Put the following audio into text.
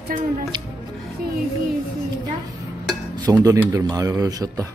잠깐만. 시작. 성도님들 많이 오셨다.